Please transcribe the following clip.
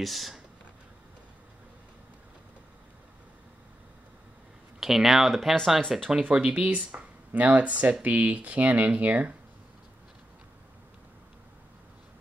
Okay, now the Panasonic's at 24 dBs. Now let's set the Canon here.